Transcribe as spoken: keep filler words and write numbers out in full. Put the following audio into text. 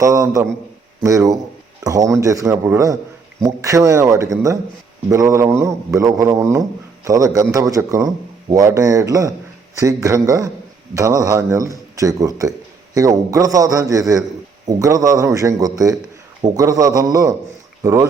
తదనంతరం మీరు హోమం చేసుకున్నప్పుడు కూడా ముఖ్యమైన వాటి కింద బిల్వదళములను, బిల్వఫలములను, తర్వాత గంధపు చెక్కను వాటిని ఎట్లా శీఘ్రంగా ధనధాన్యాలు చేకూరుతాయి. ఇక ఉగ్ర సాధన చేసే ఉగ్ర సాధన విషయంకి వస్తే ఉగ్ర సాధనలో రోజు.